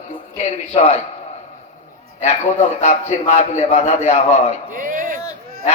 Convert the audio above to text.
দুঃখের বিষয়, এখনো তাফসীর মাহফিলে বাধা দেওয়া হয়।